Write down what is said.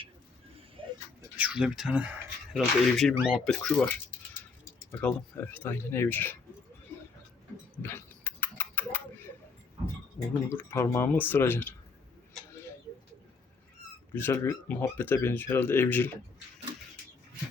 Evet, şurada bir tane herhalde evcil bir muhabbet kuşu var. Bakalım. Evet, aynen evcil. Oğlum dur, parmağımı ısıracaksın. Güzel bir muhabbete benziyor. Herhalde evcil.